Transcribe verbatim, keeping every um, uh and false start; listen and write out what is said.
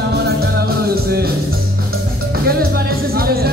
Ahora cada uno de ustedes. ¿Qué les parece si les